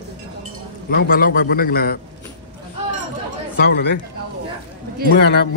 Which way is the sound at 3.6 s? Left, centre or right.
Left.